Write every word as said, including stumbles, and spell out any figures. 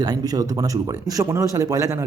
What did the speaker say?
আইন বিষয়ে অধ্যাপনা শুরু করেন। উনিশশো পনেরো সালে পয়লা জানুয়ারি।